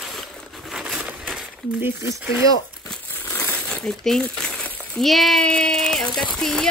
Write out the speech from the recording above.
This is tuyo, I think. Yay! I've got tuyo.